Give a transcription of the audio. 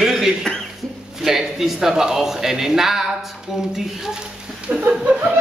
Möglich. Vielleicht ist aber auch eine Naht undicht.